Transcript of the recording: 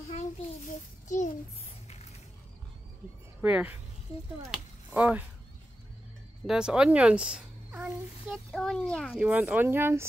Hungry the jeans. Where? This one. Oh, that's onions. Get onions. You want onions?